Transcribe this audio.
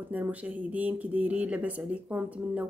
خوتنا المشاهدين، كي دايرين؟ لاباس عليكم؟ نتمنى.